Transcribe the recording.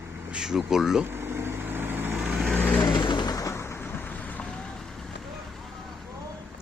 শুরু করলো।